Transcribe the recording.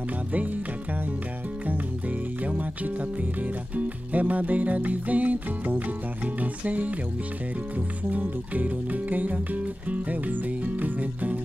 Madeira, caingá, candeia, é o Matita Pereira. É madeira de vento, tombo da ribanceira, é o mistério profundo, queira ou não queira, é o vento ventando.